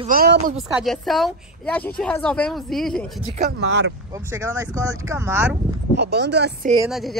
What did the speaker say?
Vamos buscar a direção e a gente resolvemos ir, gente, de Camaro. Vamos chegar lá na escola de Camaro, roubando a cena.